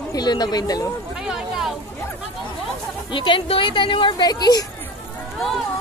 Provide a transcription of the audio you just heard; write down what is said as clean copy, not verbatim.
Hilo na ba yung dalawa? You can't do it anymore, Becky.